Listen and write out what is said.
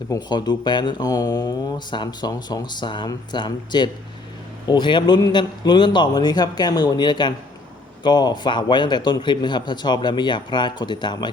ดี๋ยวผมขอดูแป๊บนึงอ๋อ322337โอเคครับลุ้นกันต่อวันนี้ครับ แก้มือวันนี้แล้วกัน ก็ฝากไว้ตั้งแต่ต้นคลิปนะครับ ถ้าชอบและไม่อยากพลาดกดติดตามไว้